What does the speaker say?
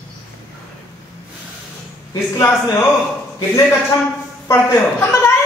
किस क्लास में हो? कितने कक्षा में पढ़ते हो? हम बताएं।